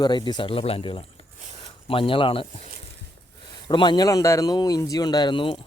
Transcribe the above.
Varieties ആയിട്ടുള്ള പ്ലാന്റുകളാണ്. മഞ്ഞളാണ് ഇവിടെ, മഞ്ഞളുണ്ടായിരുന്നു, ഇഞ്ചി ഉണ്ടായിരുന്നു.